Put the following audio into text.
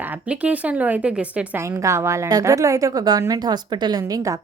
అప్లికేషన్లో అయితే గెస్టెడ్ సైన్ కావాలంట. దగ్గరలో అయితే ఒక గవర్నమెంట్ హాస్పిటల్ ఉంది. ఇంకా.